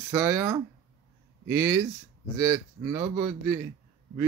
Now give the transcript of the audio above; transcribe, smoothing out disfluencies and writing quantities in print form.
Messiah is that nobody.